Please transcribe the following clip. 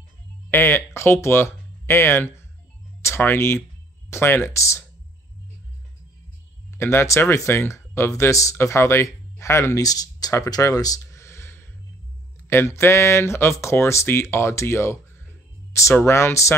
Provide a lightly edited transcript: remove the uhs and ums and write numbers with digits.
and Hopla and Tiny Planets. And that's everything of how they had in these type of trailers. And then, of course, the audio. Surround sound.